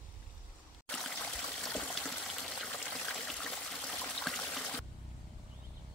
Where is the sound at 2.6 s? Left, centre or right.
Centre.